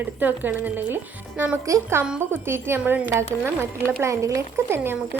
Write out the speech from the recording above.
എടുത്ത് വെക്കുകയാണെന്നുണ്ടെങ്കിൽ നമുക്ക് കമ്പ് കുത്തിയിട്ട് നമ്മൾ ഉണ്ടാക്കുന്ന മറ്റുള്ള പ്ലാന്റുകളൊക്കെ തന്നെ നമുക്ക്.